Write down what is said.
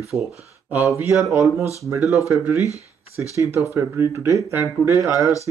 We are almost middle of February, 16th of February today, and today IRCC.